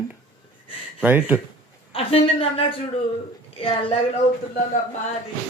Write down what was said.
Right. అంటే నిన్ను అన్నాడు చూడు, ఎలాగ నవ్వుతున్నానమ్మా అని.